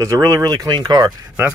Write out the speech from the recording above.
It's a really, really clean car. And that's